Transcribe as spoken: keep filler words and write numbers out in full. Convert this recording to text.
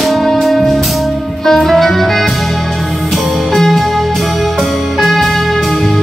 (no speech)